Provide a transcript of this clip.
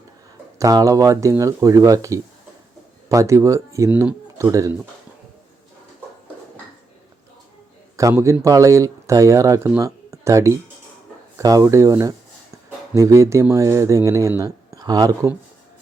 താളവാദ്യങ്ങൾ ഒഴിവാക്കി പതിവ് ഇന്നും തുടരുന്നു. കമുകിൻപാളയിൽ തയ്യാറാക്കുന്ന തടി കാവുടയോന് നിവേദ്യമായതെങ്ങനെയെന്ന് ആർക്കും.